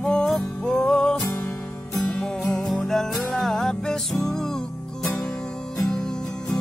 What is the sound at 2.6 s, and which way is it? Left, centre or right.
Music, centre.